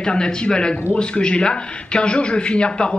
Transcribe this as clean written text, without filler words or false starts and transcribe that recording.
Alternative à la grosse que j'ai là, qu'un jour je vais finir par